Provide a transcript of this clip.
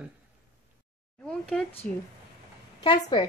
I won't get you. Casper.